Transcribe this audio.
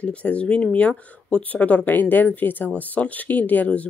اللبسه زوين، 149 درهم فيه تا هو ال solde، الشكل ديالو زوين.